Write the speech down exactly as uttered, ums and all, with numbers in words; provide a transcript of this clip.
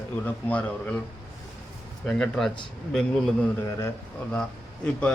இவர் தான் குமார் அவர்கள். வெங்கட்ராஜ் பெங்களூர்லேருந்து வந்திருக்காரு. அவர் தான் இப்போ.